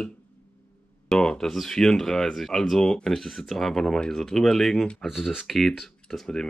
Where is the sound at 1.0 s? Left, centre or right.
Centre.